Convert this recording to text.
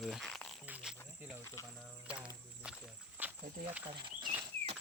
किती लावतो पाना? एक.